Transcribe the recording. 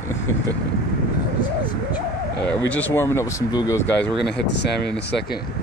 All right, we're just warming up with some bluegills, guys. We're gonna hit the salmon in a second.